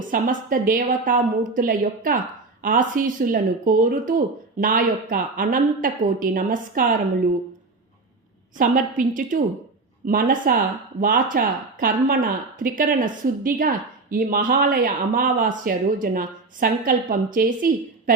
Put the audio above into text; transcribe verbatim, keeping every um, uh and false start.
సమస్త దేవతామూర్తుల యొక్క ఆశీస్సులను కోరుతూ నా యొక్క అనంత కోటి నమస్కారములు సమర్పించుచు మనస వాచ కర్మణ త్రికరణ శుద్ధిగా ఈ మహాలయ అమావాస్య రోజున సంకల్పం చేసి.